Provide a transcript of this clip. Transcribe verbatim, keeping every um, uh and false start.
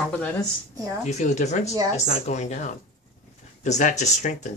Stronger that is? Yeah. Do you feel the difference? Yes. It's not going down. Because that just strengthens.